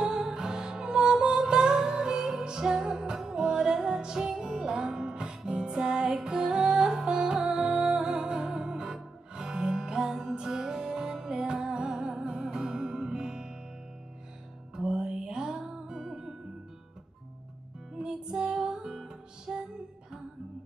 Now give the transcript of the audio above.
默默把你想，我的情郎，你在何方？眼看天亮，我要你在我身旁。